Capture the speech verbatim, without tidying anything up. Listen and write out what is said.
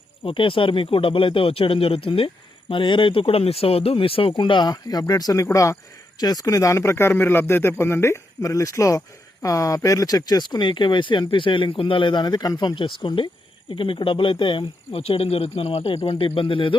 ఒకేసారి మీకు డబ్బులు అయితే వచ్చేయడం జరుగుతుంది. మరి ఏ రైతు కూడా మిస్ అవ్వద్దు. మిస్ అవ్వకుండా ఈ అప్డేట్స్ అన్ని కూడా చేసుకుని దాని ప్రకారం మీరు లబ్ధి అయితే పొందండి. మరి లిస్ట్లో ఆ, పేర్లు చెక్ చేసుకుని eKYC, NPCI link ఉందా లేదా అనేది కన్ఫర్మ్ చేసుకోండి. ఇక మీకు డబ్బులు అయితే వచ్చేయడం జరుగుతుంది అనమాట. ఎటువంటి ఇబ్బంది లేదు.